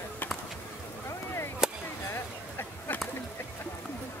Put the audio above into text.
Oh yeah, you can see that.